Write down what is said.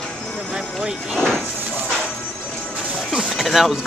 Look at my boy eat. And that was.